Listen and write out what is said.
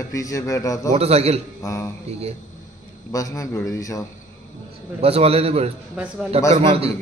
पीछे बैठा था। मोटरसाइकिल? हाँ। ठीक है। बस में भिड़ गई साहब। बस वाले ने टक्कर मार दी।